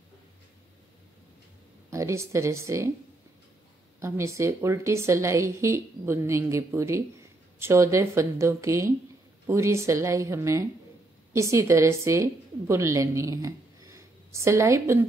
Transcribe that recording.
और इस तरह से हम इसे उल्टी सिलाई ही बुनेंगे। पूरी 14 फंदों की पूरी सिलाई हमें इसी तरह से बुन लेनी है। सिलाई बुनते।